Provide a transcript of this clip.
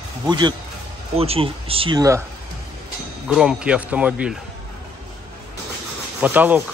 Будет очень сильно громкий автомобиль. Потолок.